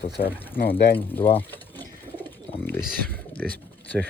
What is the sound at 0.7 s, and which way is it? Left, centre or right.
Speech, centre.